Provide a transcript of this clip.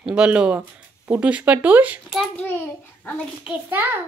বলো পুটুস পাটুস। আমাকে দাও।